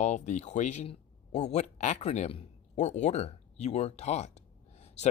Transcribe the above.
The equation or what acronym or order you were taught.